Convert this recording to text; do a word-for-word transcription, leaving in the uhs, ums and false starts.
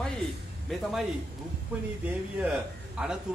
මේ තමයි රුක්මනී දේවිය අනතුරු.